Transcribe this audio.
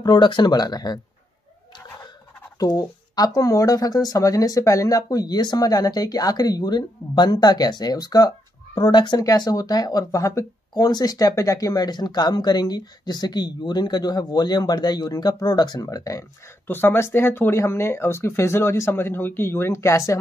Production बढ़ाना है। तो आपको mode of action समझने से पहले ना आपको ये समझ आना चाहिए कि आखिर यूरिन बनता कैसे है, उसका प्रोडक्शन कैसे होता है और वहां पे कौन से स्टेप पे जाके मेडिसिन काम करेंगी जिससे कि यूरिन का जो है वॉल्यूम बढ़ जाए, यूरिन का प्रोडक्शन बढ़ जाए। तो समझते हैं थोड़ी हमने उसकी फिजियोलॉजी समझनी होगी कि यूरिन कैसे।